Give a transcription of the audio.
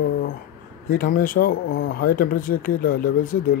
Heat हमेशा high temperature के level से दो।